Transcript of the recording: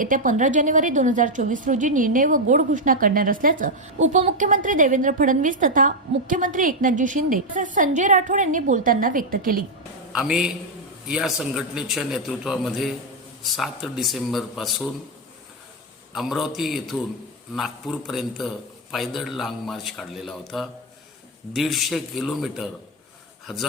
येत्या 15 जानेवारी 2024 रोजी निर्णय व गोड घोषणा करणार असल्याचं उपमुख्यमंत्री देवेंद्र फडणवीस तथा मुख्यमंत्री एकनाथजी शिंदे तसेच संजय राठोड यांनी बोलताना व्यक्त केली. आम्ही या संघटनेच्या नेतृत्वामध्ये 7 डिसेंबरपासून अमरावती येथून नागपूरपर्यंत पायदळ लाँग मार्च काढलेला होता. 150 किलोमीटर. हजार.